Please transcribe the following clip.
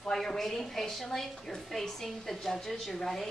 While you're waiting patiently, you're facing the judges, you're ready.